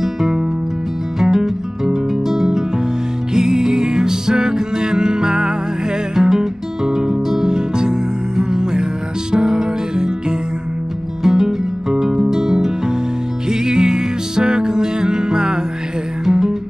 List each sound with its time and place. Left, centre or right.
0.0 s music: centre
11.2 s music: centre